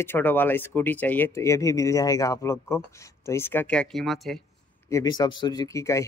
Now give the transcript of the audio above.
छोटा वाला स्कूटी चाहिए तो ये भी मिल जाएगा आप लोग को। तो इसका क्या कीमत है, ये भी सब सुजुकी का ही।